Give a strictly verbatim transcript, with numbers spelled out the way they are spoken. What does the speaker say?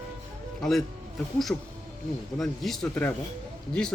Але таку, щоб, ну, вона дійсно треба, дійсно.